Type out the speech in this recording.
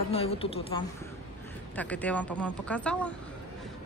Одно и вот тут вот вам. Так, это я вам, по-моему, показала.